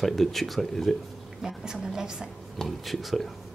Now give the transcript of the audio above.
Side, the cheek side, is it? Yeah, it's on the left side. On the cheek side.